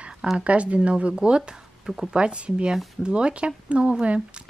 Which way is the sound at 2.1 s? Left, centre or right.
Right.